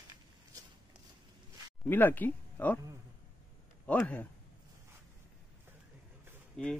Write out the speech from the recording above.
मिला की और है ये।